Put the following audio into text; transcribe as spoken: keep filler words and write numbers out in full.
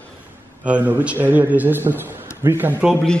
I don't know which area this is, but we can probably.